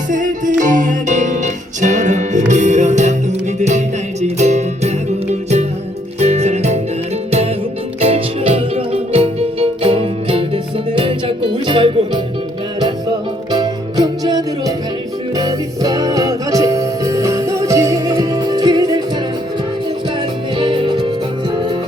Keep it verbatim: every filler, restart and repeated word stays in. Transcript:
슬픈 이야기처럼. 그러나 우리들 알지도 못하고 울지만 사랑은 아름다운 꿈들처럼 꼭 그대 손을 잡고 울지 말고 나를 날아서 궁전으로 갈 수도 있어. 다 같이. 나눠진 그댈 사랑하는 마음에.